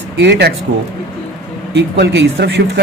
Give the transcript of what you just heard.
8x को equal के इस तरफ शिफ्ट कर।